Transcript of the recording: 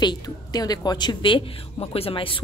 Feito. Tem o decote V, uma coisa mais